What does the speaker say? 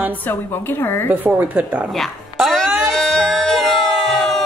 So we won't get hurt. Before we put that on. Yeah. Oh,